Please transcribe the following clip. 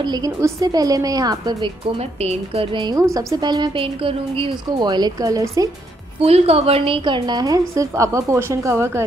लेकिन उससे पहले मैं यहाँ पर विग को मैं पेंट कर रही हूँ। सबसे पहले मैं पेंट करूँगी उसको वॉयलेट कलर से। फुल कवर नहीं करना है, सिर्फ upper portion cover.